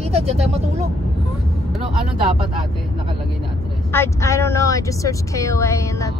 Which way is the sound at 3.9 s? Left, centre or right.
Centre.